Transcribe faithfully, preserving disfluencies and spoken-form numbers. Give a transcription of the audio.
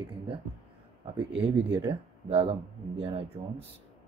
ඒක හින්දා අපි ඒ විදිහට දාගමු. ඉන්දියානා ජෝන්ස්.